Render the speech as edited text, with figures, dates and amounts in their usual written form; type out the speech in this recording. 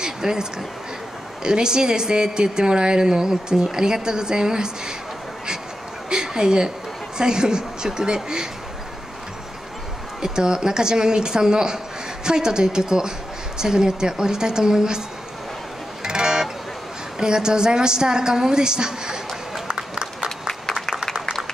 ダメですか？嬉しいですねって言ってもらえるの本当にありがとうございます。はい、じゃあ最後の曲で、中島みゆきさんの「ファイト」という曲を最後にやって終わりたいと思います。ありがとうございました。荒川ももでした。